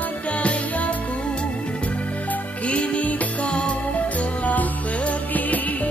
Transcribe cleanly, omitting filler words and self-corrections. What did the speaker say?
Dayaku, kini kau telah pergi.